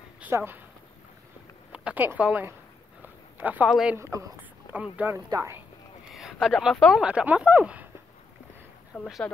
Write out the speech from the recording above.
So I can't fall in. If I fall in, I'm done and die. If I drop my phone, I drop my phone. So I'm gonna.